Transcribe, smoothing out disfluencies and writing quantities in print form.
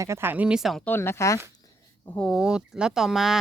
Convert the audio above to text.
กระถางนี้มีสองต้นนะคะ โอ้โห แล้วต่อมา